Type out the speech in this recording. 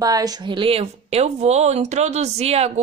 Baixo relevo, eu vou introduzir a agulha.